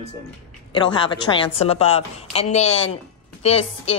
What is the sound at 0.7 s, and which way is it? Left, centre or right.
A woman's voice, centre.